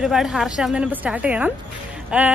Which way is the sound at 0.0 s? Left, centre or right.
Centre.